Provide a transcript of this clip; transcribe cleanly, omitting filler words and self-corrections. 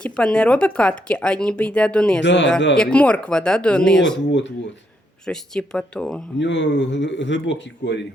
Типа не робить катки, а ніби йде донизу, да? Да, да. Як морква, да, донизу. Вот, вот, вот. Щось типа того. У нього глибокий корінь.